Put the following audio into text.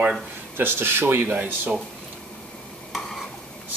Just to show you guys. So.